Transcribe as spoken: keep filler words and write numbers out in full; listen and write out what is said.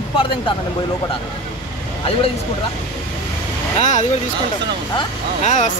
పడదింటాను నేను పోయి లోపల, అది కూడా తీసుకుంటారా? అది కూడా తీసుకుంటాం. ఆ? ఆ, వస్తా.